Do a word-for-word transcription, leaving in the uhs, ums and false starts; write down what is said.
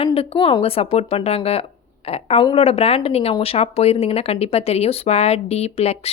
பிராண்டுக்கும் அவங்க சப்போர்ட் பண்ணுறாங்க. அவங்களோட பிராண்டு நீங்கள் அவங்க ஷாப் போயிருந்தீங்கன்னா கண்டிப்பாக தெரியும். ஸ்வாட், டீப், லக்ஷ்.